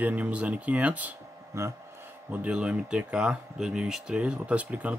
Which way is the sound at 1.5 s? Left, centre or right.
Right.